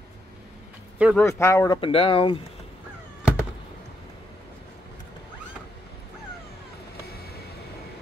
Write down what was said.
Third row is powered up and down.